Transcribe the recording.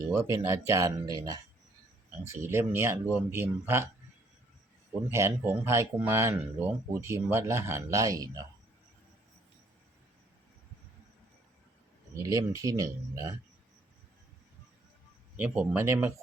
อว่าเป็นอาจารย์เลยนะ หนังสือเล่มนี้รวมพิมพ์พระ ขุนแผนผงพายกุมารหลวงปู่ทิมวัดละหารไร่เนาะ นี่เล่มที่หนึ่งนะ นี่ผมไม่ได้มา